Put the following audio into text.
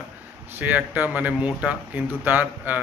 সে একটা মানে মোটা, কিন্তু তার